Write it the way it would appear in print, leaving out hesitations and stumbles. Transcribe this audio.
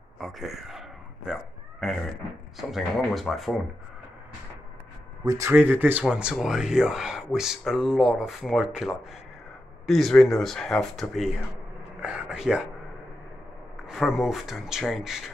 Okay, yeah, anyway, something wrong with my phone. We treated this one so here with a lot of Moldkiller. These windows have to be removed and changed.